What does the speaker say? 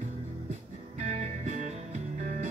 (no speech)